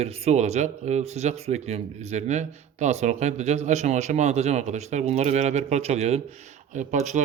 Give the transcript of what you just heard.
Su olacak. Sıcak su ekliyorum üzerine. Daha sonra kaynatacağız. Aşama aşama anlatacağım arkadaşlar. Bunları beraber parçalayalım. Parçalar.